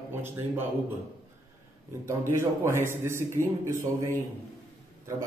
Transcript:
Ponte da Imbaúba. Então, desde a ocorrência desse crime, o pessoal vem trabalhando.